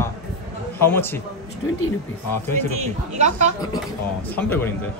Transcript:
How much? 20 rupees. 아, 20 루피. 이거 할까? 어, 300원인데.